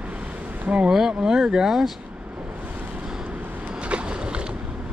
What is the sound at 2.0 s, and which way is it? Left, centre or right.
Vehicle, right.